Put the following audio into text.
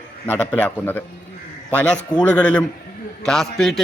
നടപ്പിലാക്കുന്നത്. പല സ്കൂളുകളിലും ക്ലാസ് PT.